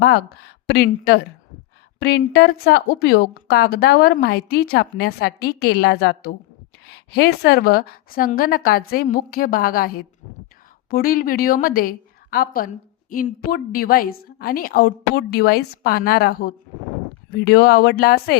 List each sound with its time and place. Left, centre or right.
0.0 s a woman's voice: left